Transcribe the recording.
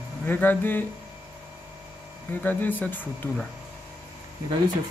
Regardez, regardez cette photo-là. Regardez cette